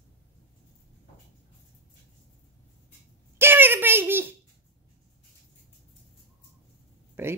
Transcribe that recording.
Give me the baby. Baby.